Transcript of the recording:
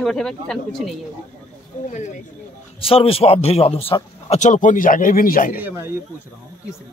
किसान कुछ नहीं है। सर इसको आप भिजवा दो सर। चलो कोई नहीं जाएगा, ये भी नहीं जाएंगे। मैं ये पूछ रहा हूँ किस।